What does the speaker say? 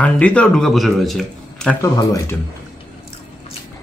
হান্ডিতেও ঢুকে বসে রয়েছে, একটা ভালো আইটেম।